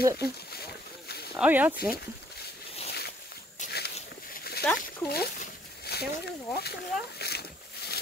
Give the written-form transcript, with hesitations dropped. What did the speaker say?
Oh yeah, that's neat. That's cool. Can we just walk through that?